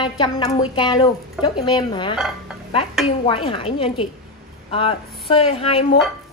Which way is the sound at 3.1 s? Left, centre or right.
Centre.